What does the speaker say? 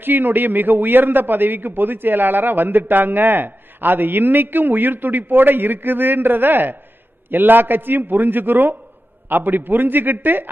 கட்சியினுடைய மிக உயர்ந்த பதவிக்கு பொதுச் செயலாளராக வந்துட்டாங்க. அது இன்னைக்கும் உயிர் துடிப்போட இருக்குதுன்றத எல்லா கட்சியும் புரிஞ்சுக்கிறோம். அப்படி புரிஞ்சுக்கிட்டு.